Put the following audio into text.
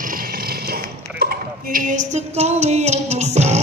You used to call me at my cell.